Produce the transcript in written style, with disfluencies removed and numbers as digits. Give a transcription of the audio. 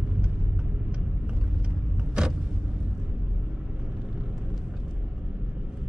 (no speech)